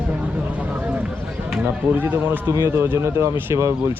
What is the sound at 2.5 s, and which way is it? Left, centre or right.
Speech, right.